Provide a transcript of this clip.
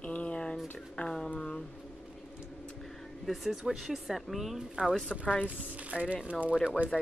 And this is what she sent me. I was surprised. I didn't know what it was. I